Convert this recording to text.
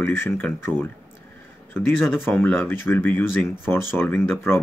Pollution control. So these are the formula which we'll be using for solving the problem.